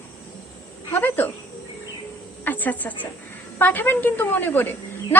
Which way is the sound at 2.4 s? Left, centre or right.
Left.